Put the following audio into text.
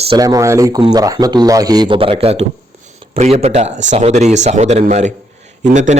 അസ്സലാമു അലൈക്കും വറഹ്മത്തുള്ളാഹി വബറകാതുഹു. പ്രിയപ്പെട്ട സഹോദരി സഹോദരന്മാരെ, ഇന്നത്തെ